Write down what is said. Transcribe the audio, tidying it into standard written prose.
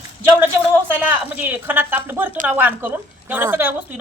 जेवढं जेवढं व्यवसायाला म्हणजे खणात आपलं भरतो ना वाण करून, तेवढ्या सगळ्या वस्तू.